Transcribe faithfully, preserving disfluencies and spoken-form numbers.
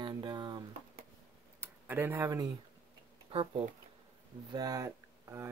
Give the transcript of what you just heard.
And um, I didn't have any purple that I.